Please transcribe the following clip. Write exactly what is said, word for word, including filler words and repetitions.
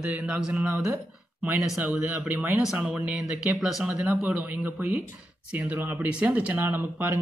இந்த ஆக்சிஜன் என்ன ஆகுது? மைனஸ் ஆகுது. அப்படி மைனஸ் ஆன உடனே இந்த கே ப்ளஸ் ஆனது என்ன போயிடும்? இங்கே போய் சேர்ந்துடும். அப்படி சேர்ந்துச்சுன்னா நமக்கு பாருங்க.